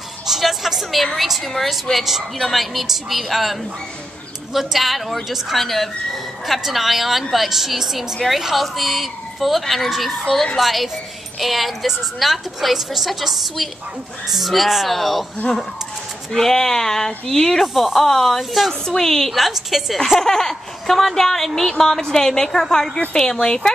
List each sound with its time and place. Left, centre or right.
0.3 s speech: centre
4.6 s a woman's voice: centre
10.2 s speech: centre
10.6 s speech: centre
16.3 s speech: centre
18.4 s speech: centre
18.7 s speech: centre
19.3 s speech: centre
20.2 s speech: centre